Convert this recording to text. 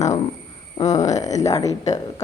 എല്ലാം ഇട്ട്.